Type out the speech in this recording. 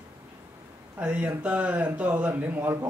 అది ఎంత అవదండి మామూలు.